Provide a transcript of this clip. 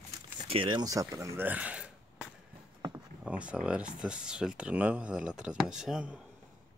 Queremos aprender. Vamos a ver, este es filtro nuevo de la transmisión.